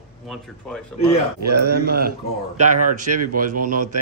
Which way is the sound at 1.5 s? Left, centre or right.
Right.